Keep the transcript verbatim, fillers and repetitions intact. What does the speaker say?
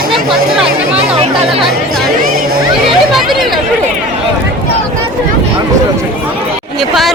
கொத்தல அந்த மாதிரி அவுட்டால இங்க பாரு.